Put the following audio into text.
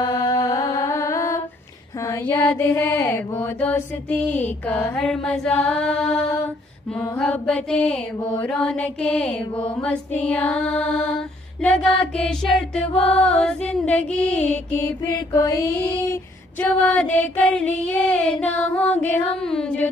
हाँ याद है वो दोस्ती का हर मज़ा, मोहब्बतें वो रौनकें वो मस्तियाँ, लगा के शर्त वो ज़िंदगी की फिर कोई, जो वादे कर लिए ना होंगे हम।